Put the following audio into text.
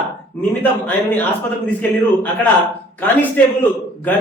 నిమిత్తం ఆయనని ఆసుపత్రికి తీసుకెళ్లిరు. అక్కడ కానిస్టేబుల్